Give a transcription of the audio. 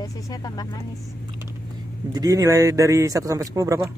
Sisanya tambah manis. Jadi nilai dari 1 sampai 10 berapa?